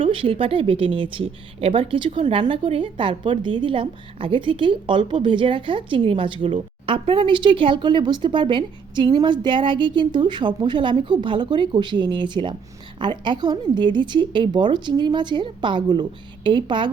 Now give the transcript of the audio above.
শিলপাটায় বেটে নিয়েছি। এবার কিছুক্ষণ রান্না করে তারপর দিয়ে দিলাম আগে থেকেই অল্প ভেজে রাখা চিংড়ি মাছগুলো। আপনারা নিশ্চয়ই খেয়াল করলে বুঝতে পারবেন, চিংড়ি মাছ দেওয়ার আগেই কিন্তু সব মশলা আমি খুব ভালো করে কষিয়ে নিয়েছিলাম। আর এখন দিয়ে দিচ্ছি এই বড় চিংড়ি মাছের পাগুলো। এই পা।